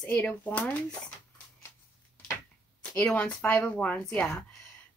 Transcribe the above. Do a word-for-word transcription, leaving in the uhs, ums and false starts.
Eight of Wands. Eight of Wands, Five of Wands, yeah.